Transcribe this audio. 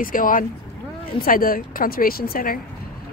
Go on inside the conservation center.